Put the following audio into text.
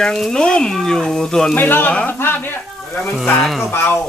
ยังนุ่มอยู่ส่วน ไม่รอดสภาพเนี้ย แล้วมันสาดก็เบา